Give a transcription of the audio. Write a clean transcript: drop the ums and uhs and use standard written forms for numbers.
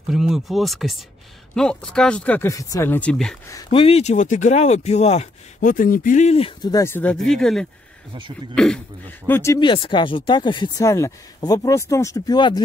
Прямую плоскость. Ну, скажут, как официально тебе. Вы видите, вот играла пила. Вот они пилили, туда-сюда двигали. За счет игры пилы произошло, да? Ну, тебе скажут, так официально. Вопрос в том, что пила